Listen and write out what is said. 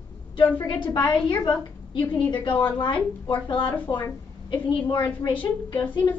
Don't forget to buy a yearbook. You can either go online or fill out a form. If you need more information, go see Ms.